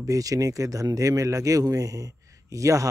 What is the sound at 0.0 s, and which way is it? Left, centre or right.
Speech, right.